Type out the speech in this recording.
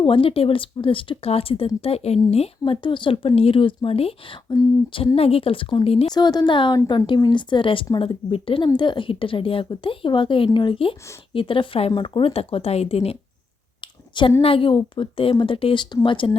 1 table ಸ್ಪೂನಷ್ಟು ಕಾಸಿದಂಥ ಎಣ್ಣೆ ಮತ್ತು ಸ್ವಲ್ಪ ನೀರು ಯೂಸ್ ಮಾಡಿ ಒಂದು ಚೆನ್ನಾಗಿ ಕಲಿಸ್ಕೊಂಡಿನಿ. ಸೊ ಅದೊಂದು 20 ಮಿನಿಟ್ಸ್ ರೆಸ್ಟ್ ಮಾಡೋದಕ್ಕೆ ಬಿಟ್ಟರೆ ನಮ್ಮದು ಹಿಟ್ಟು ರೆಡಿ ಆಗುತ್ತೆ. ಇವಾಗ ಎಣ್ಣೆಯೊಳಗೆ ಈ ಥರ ಫ್ರೈ ಮಾಡಿಕೊಂಡು ತಕ್ಕೋತಾ ಇದ್ದೀನಿ. ಚೆನ್ನಾಗಿ ಉಬ್ಬುತ್ತೆ ಮತ್ತು ಟೇಸ್ಟ್ ತುಂಬ ಚೆನ್ನಾಗಿ.